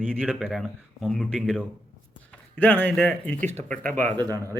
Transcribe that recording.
നീതിയുടെ പേരാണ്. മമ്മൂട്ടിയെങ്കിലോ? ഇതാണ് അതിന്റെ എനിക്കിഷ്ടപ്പെട്ട ഭാഗം. ഇതാണ്. അത്.